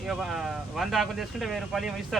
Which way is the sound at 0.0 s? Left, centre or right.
Centre.